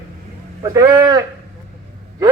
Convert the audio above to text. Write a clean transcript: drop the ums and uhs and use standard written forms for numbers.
पण ते.